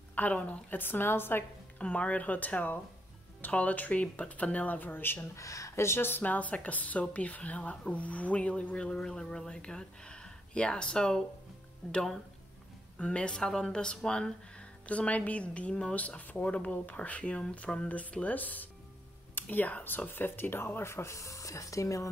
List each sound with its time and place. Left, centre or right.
0.1 s speech: left
1.8 s speech: left
5.3 s speech: left
5.9 s speech: left
6.2 s speech: left; by 11.2 s centre
13.0 s speech: left
14.9 s speech: left